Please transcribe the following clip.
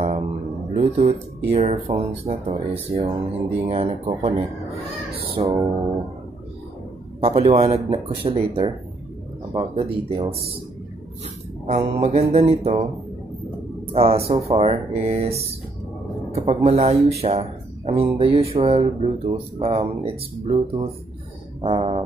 Bluetooth earphones na to is yung hindi nga nagko-connect. So, papaliwanag na ko siya later about the details. Ang maganda nito so far is kapag malayo siya, I mean the usual Bluetooth, it's Bluetooth.